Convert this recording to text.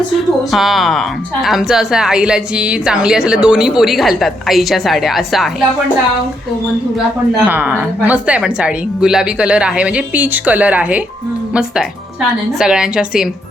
सूट होऊ शकतो. हा, आमचं असं आहे, आईला जी चांगली असेल दोन्ही पोरी घालतात आईच्या साड्या, असं आहे. तुला पण लाव, तो पण तुला पण लाव. हा, मस्त आहे पण साडी गुलाबी कलर आहे, म्हणजे पीच कलर आहे, मस्त आहे. छान आहे ना? सगळ्यांच्या सेम.